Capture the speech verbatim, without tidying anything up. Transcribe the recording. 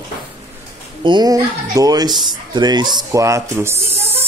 Um, dois, três, quatro,